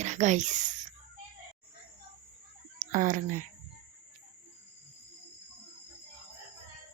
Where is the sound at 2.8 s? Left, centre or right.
Right.